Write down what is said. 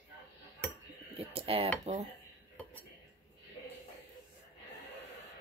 Get the apple.